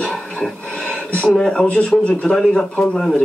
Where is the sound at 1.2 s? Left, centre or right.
Centre.